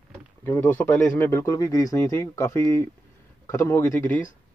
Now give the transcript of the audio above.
क्योंकि दोस्तों पहले इसमें बिल्कुल भी ग्रीस नहीं थी, काफ़ी ख़त्म हो गई थी ग्रीस।